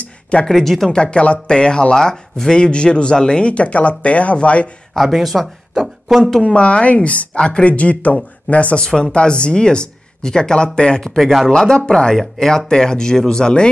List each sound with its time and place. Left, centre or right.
0.0 s a sound: left
0.5 s speech: centre
0.9 s speech: left
4.9 s speech: centre
6.4 s speech: left
7.3 s speech: left
8.8 s speech: left
11.1 s speech: centre
11.5 s speech: centre